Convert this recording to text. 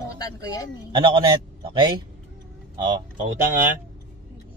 Nakalimutan ko yan eh. Ano, Konet? Okay? Oh, pautang ha.